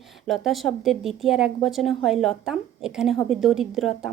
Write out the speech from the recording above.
লতা শব্দের দ্বিতীয়ার এক বচনে হয় লতাম, এখানে হবে দরিদ্রতাম।